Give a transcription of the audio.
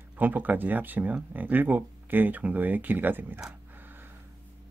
범퍼까지 합치면 7개 정도의 길이가 됩니다.